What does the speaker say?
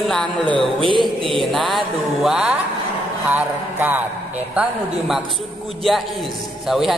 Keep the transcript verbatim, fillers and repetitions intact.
Nang leuwih tina dua harkat. Eta nu dimaksud ku jaiz. Sawihan.